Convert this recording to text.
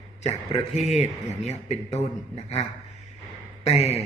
จากประเทศอย่างนี้เป็นต้นนะคะ แต่